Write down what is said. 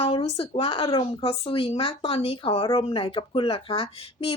รู้สึกว่าอารมณ์เขาสวิงมากตอนนี้เขาอารมณ์ไหนกับคุณล่ะคะ มี